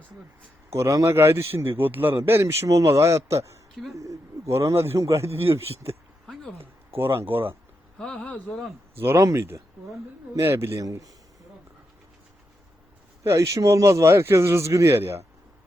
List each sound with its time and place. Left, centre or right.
0.7 s a man's voice: right
6.3 s a sound: centre
6.9 s speech: right
7.9 s speech: centre
9.0 s a man's voice: right
10.8 s speech: right
13.2 s a man's voice: right